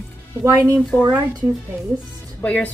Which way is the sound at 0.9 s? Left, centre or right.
Right.